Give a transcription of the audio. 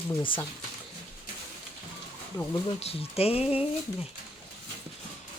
มือสั่น น้องมันว่าขี้เต็มเลย